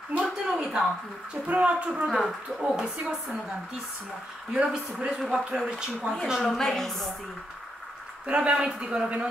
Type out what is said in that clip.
Molte novità. C'è pure un altro prodotto. Oh, questi costano tantissimo. Io l'ho visto pure sui 4,50 euro. Io non l'ho mai visti. Però ovviamente dicono che non.